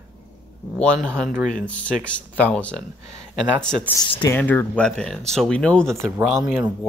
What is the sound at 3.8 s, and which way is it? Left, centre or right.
Speech, centre.